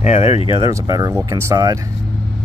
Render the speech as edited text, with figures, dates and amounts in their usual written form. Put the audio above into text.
Yeah, there you go. There's a better look inside.